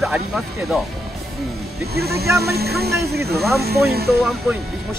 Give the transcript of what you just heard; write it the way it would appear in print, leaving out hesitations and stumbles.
ありますけど、できるだけあんまり考えすぎず、ワンポイントワンポイント、もう。